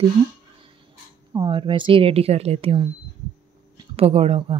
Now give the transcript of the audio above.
हूँ और वैसे ही रेडी कर लेती हूँ पकौड़ों का।